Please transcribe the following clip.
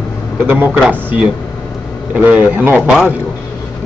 Que a democracia ela é renovável.